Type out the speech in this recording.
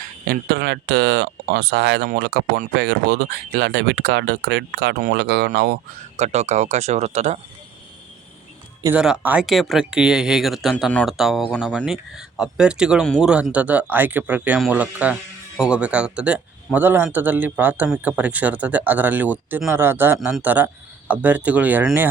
Internet ಸಹಾಯದ ಮೂಲಕ PhonePe ಆಗಿರ್ಬೋದು, ಇಲ್ಲ debit card, credit card ಮೂಲಕ ನಾವು ಕಟ್ಟೋಕೆ ಅವಕಾಶವಿರುತ್ತದೆ. ಇದರ ಆಯ್ಕೆಯ ಪ್ರಕ್ರಿಯೆ ಹೇಗಿರುತ್ತೆ ಅಂತ ನೋಡ್ತಾ ಹೋಗೋಣ ಬನ್ನಿ. ಅಭ್ಯರ್ಥಿಗಳು ಮೂರು ಹಂತದ ಆಯ್ಕೆ ಪ್ರಕ್ರಿಯೆ ಮೂಲಕ ಹೋಗಬೇಕಾಗುತ್ತದೆ. ಮೊದಲ ಹಂತದಲ್ಲಿ ಪ್ರಾಥಮಿಕ ಪರೀಕ್ಷೆ ಇರುತ್ತದೆ. ಅದರಲ್ಲಿ ಉತ್ತೀರ್ಣರಾದ ನಂತರ ಅಭ್ಯರ್ಥಿಗಳು ಎರಡನೇ.